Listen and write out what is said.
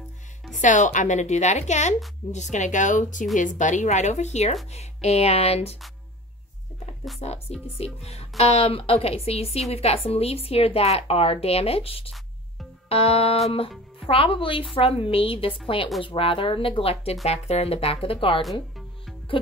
So I'm going to do that again. I'm just going to go to his buddy right over here and back this up so you can see. Okay, so you see we've got some leaves here that are damaged. Probably from me, this plant was rather neglected back there in the back of the garden. Could